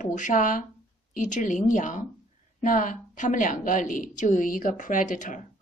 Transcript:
捕杀一只羚羊，那他们两个里就有一个 predator。